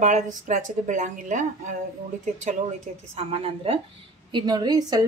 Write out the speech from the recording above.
ಭಾಳ ಅದು ಸ್ಕ್ರ್ಯಾಚ್ ಅದು ಬೀಳಂಗಿಲ್ಲ, ಉಳಿತೈತಿ, ಚಲೋ ಉಳಿತೈತಿ ಸಾಮಾನು ಅಂದ್ರೆ. ಇದು ನೋಡ್ರಿ, ಸ್ವಲ್ಪ.